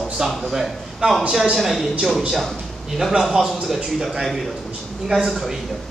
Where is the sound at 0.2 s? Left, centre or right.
Centre.